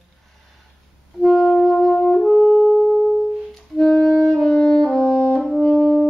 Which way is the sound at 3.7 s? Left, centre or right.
Centre.